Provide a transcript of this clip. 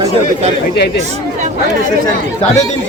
350.